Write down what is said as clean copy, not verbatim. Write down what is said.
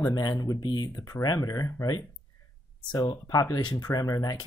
The men would be the parameter, right? So a population parameter in that